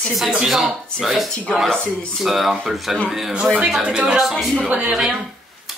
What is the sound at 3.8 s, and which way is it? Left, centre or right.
Speech, right.